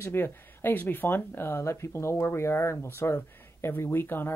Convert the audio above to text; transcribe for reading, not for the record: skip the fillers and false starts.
I think it's gonna be fun. Let people know where we are, and we'll sort of every week on our.